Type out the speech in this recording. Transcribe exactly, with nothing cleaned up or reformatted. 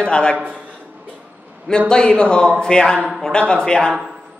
Adag, mid dayibahoo fiican oo dhaqan fiican.